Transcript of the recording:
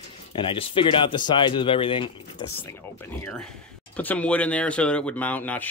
And I just figured out the sizes of everything. Get this thing open here. Put some wood in there so that it would mount, not